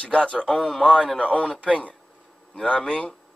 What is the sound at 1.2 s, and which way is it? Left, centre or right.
Speech, right.